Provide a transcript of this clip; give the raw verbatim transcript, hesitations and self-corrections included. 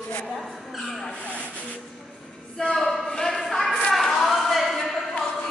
Yeah, that's one where I thought this So let's talk about all the difficulties.